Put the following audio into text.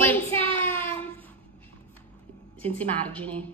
Senza i margini.